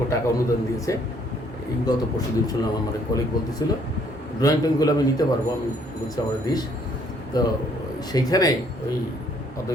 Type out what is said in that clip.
টাকা অনুদান দিয়েছে। এই গত পরশু দিন শুনলাম, আমার কলিগ বলতেছিল, ড্রয়িং ট্রয়িংগুলো আমি নিতে পারবো, আমি বলছি আমার দিস. তো সেইখানে ওই।